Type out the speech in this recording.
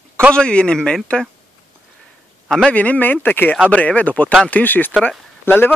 Cosa vi viene in mente? A me viene in mente che a breve, dopo tanto insistere, l'allevatore